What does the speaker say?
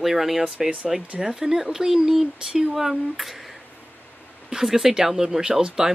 Running out of space, so I definitely need to, I was gonna say download more shelves, buy